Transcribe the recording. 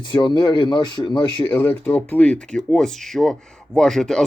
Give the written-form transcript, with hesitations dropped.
Кондиціонери, наші електроплитки. Ось що важити. А